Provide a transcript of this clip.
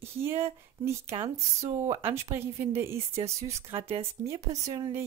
Hier nicht ganz so ansprechend finde, ist der Süßgrad. Der ist mir persönlich